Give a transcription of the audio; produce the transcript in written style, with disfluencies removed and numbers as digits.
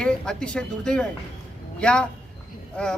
हे अतिशय दुर्दैवी आहे. या.